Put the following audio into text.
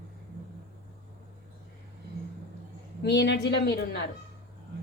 మీ ఎనర్జీలో మీరున్నారు.